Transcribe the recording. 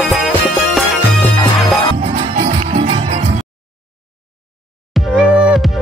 (no speech)